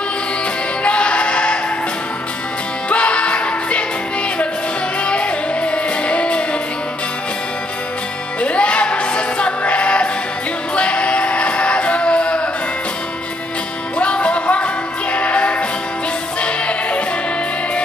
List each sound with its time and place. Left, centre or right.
0.8 s music: left
2.9 s music: left
5.0 s music: left
8.4 s music: left
14.1 s music: left